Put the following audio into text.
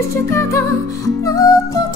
してた。